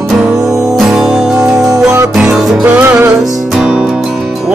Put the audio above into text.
Ooh, what a beautiful bus.